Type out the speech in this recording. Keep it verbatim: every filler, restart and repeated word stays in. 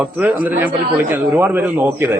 Doctor അന്നേരം ഞാൻ പറഞ്ഞു പൊളിക്കാൻ ഒരുപാട് പേര് നോക്കിയത്.